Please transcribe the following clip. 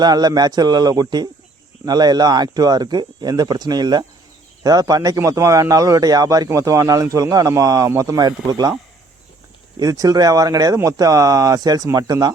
நல்லா மேய்ச்சலில் குட்டி நல்லா எல்லாம் ஆக்டிவாக இருக்குது, எந்த பிரச்சனையும் இல்லை. ஏதாவது பண்ணைக்கு மொத்தமாக வேணாலும் இல்லாட்டி வியாபாரிக்கு மொத்தமாக வேணாலும் சொல்லுங்கள், நம்ம மொத்தமாக எடுத்து கொடுக்கலாம். இது சில்லறை வியாபாரம் கிடையாது, மொத்த சேல்ஸ் மட்டும்தான்.